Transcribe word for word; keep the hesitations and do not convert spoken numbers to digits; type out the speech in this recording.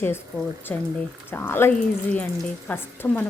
చేసుకోవచ్చండి. చాలా ఈజీ అండి. కష్టం.